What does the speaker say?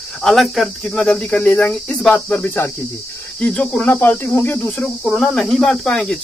अलग कर कितना जल्दी कर लिए जाएंगे, इस बात पर विचार कीजिए कि जो कोरोना पॉजिटिव होंगे दूसरों को कोरोना नहीं बांट पाएंगे।